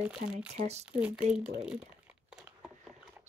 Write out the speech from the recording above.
Can I test the Beyblade?